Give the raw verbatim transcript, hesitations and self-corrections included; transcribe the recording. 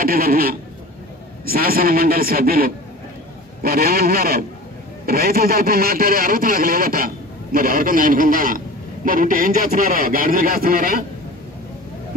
Party తరఫున శాసన మండలి సభ్యులు వారు ఏమంటున్నారు? రైతుల తరఫున మాట్లాడే అర్హత నాకు లేదట. మరి ఎవరికైనా ఆయనకుందా? మరి ఉంటే ఏం చేస్తున్నారో? గాడిదలు కాస్తున్నారా?